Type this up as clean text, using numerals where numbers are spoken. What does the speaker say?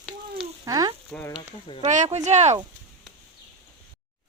হ্যাঁ প্রয়া কই যাও?